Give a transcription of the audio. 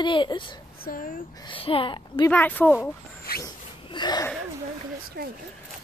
It is. So? Yeah, we might fall. Because it's straight.